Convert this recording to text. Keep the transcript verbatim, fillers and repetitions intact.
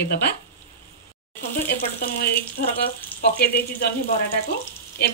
ଦେବା। ଦେଖନ୍ତୁ, ଏପଟେ ତ ମୁଁ ଏଇଥରକ ପକେଇ ଦେଇଛି ଜହ୍ନି ବରାଟାକୁ।